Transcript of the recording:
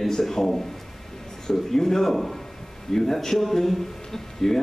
At home. So if you know you have children, you